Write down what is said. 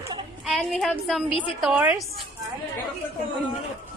And we have some visitors.